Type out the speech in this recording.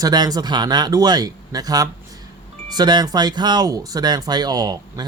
แสดงสถานะด้วยนะครับ แสดงไฟเข้าแสดงไฟออกนะ